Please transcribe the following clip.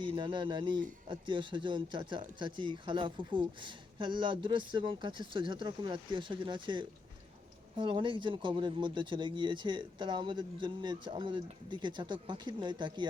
নানা নানি, আত্মীয় স্বজন, চাচা চাচি, খালা ফুফু, আল্লাহ দূরস্থ এবং কাছেস্থ যত রকমের আত্মীয় স্বজন আছে, অনেকজন কবরের মধ্যে চলে গিয়েছে। তারা আমাদের জন্যে আমাদের দিকে চাতক পাখির নয় তাকিয়ে।